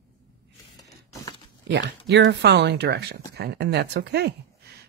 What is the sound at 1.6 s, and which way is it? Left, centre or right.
Speech, right.